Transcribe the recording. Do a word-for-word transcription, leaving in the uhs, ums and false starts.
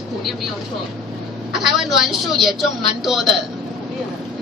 苦楝没有错。啊，台湾栾树也种蛮多的。